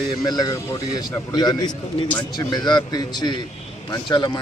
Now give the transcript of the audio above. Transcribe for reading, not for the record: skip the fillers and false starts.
ఎమ్మెల్యేగా పోటీ చేసినప్పుడు కానీ మంచి మెజార్టీ ఇచ్చి మంచాల.